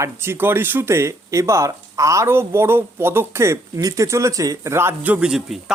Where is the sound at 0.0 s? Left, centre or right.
Right.